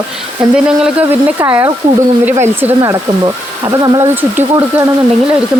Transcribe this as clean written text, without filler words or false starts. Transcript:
എന്തിനെങ്കിലൊക്കെ ഇവരുടെ കയർ കുടുങ്ങും ഇവർ വലിച്ചിട്ട് നടക്കുമ്പോൾ. അപ്പോൾ നമ്മളത് ചുറ്റി കൊടുക്കുകയാണെന്നുണ്ടെങ്കിൽ അവർക്ക്.